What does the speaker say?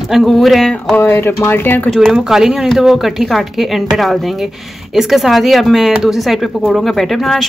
अंगूर हैं और माल्टे हैं, खजूरें, वो काली नहीं होनी तो वो इकट्ठी काट के एंड पे डाल देंगे। इसके साथ ही अब मैं दूसरी साइड पे पकौड़ों का बैटर बनाना।